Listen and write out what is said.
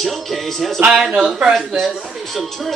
Showcase has I know the price of this.